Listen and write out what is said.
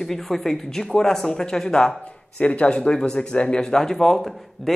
Vídeo foi feito de coração para te ajudar. Se ele te ajudou e você quiser me ajudar de volta, dê